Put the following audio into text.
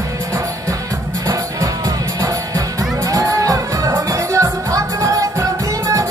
अब्दुल हमीद अशफाक क्रांति में।